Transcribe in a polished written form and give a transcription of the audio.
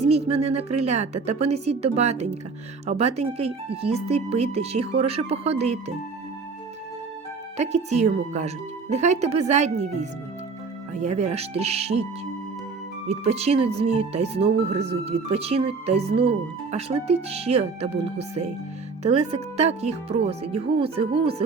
Візьміть мене на крилята та понесіть до батенька, а батенька й їсти й пити, ще й хороше походити. Так і ці йому кажуть: нехай тебе задні візьмуть. А явір аж тріщить. Відпочинуть зміють та й знову гризуть, відпочинуть та й знову. Аж летить ще табун гусей. Телесик так їх просить: гуси, гуси,